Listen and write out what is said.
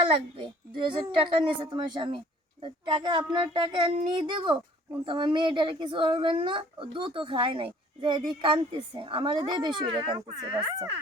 লাগবে, 2000 টাকা নিয়েছে তোমার স্বামী। তো টাকা আপনার টাকা নিয়ে দেবো, কিন্তু আমার মেয়েটারে কিছু করবেন না, ও দুধ তো খায় নাই, যে এদিকে কানতেছে, আমার দিয়ে বেশি ওরা কানতেছে বাচ্চা।